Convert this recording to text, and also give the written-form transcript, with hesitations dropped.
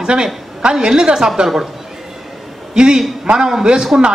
నిజమే, కానీ ఎన్ని దశాబ్దాలు పడుతుంది? ఇది మనం వేసుకున్న.